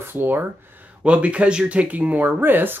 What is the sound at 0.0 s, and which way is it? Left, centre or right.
Speech, right.